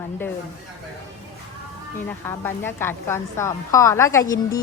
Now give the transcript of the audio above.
มือนเดิม นี่นะคะ บรรยากาศก่อนซ้อมพ่อแล้วก็ยินดี